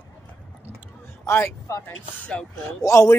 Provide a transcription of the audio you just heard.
All right. Fuck, I'm so cold. Oh, we.